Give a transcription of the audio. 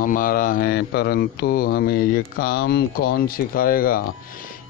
हमारा है, परंतु हमें ये काम कौन सिखाएगा?